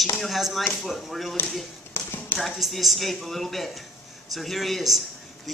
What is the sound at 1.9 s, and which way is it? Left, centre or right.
Tap, left.